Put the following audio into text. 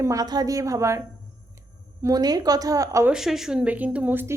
মাথা দিয়ে ভাবার। মনের কথা অবশ্যই শুনবে, কিন্তু মস্তিষ্ক।